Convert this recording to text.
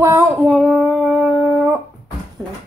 Wow.